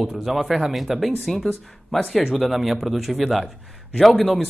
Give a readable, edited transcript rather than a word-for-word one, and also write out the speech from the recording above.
Outros. É uma ferramenta bem simples, mas que ajuda na minha produtividade. Já o GNOME.